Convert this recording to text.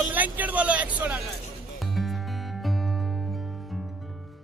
Blanket বলো 100 টাকায়।